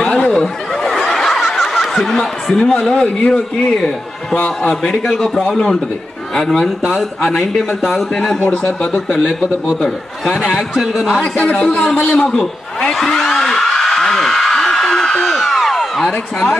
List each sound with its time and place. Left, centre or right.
0.0 s a sound: centre
0.3 s snicker: centre
1.6 s a man's voice: centre
4.9 s a man's voice: centre
8.5 s a man's voice: left
10.8 s a man's voice: centre
11.5 s a man's voice: centre
13.0 s a sound: centre